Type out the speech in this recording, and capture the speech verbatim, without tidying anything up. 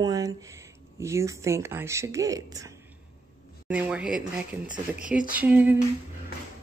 One you think I should get. And then we're heading back into the kitchen.